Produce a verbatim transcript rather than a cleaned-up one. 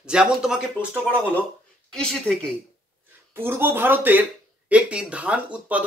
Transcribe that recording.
যেমন তোমাকে প্রশ্ন করা হলো কৃষি থেকেই, পূর্ব ভারতের একটি ধান উৎপাদন।